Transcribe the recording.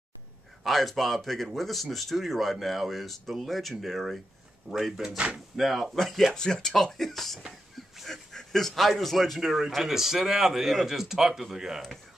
Hi, it's Bob Pickett. With us in the studio right now is the legendary Ray Benson. Now, yes, I tell you, his height is legendary too. I had to sit down to even just talk to the guy.